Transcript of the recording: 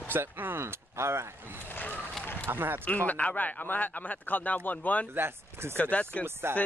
She's like, all right. I'm gonna have to call All right, I'm gonna have to call 911. That's considered suicide.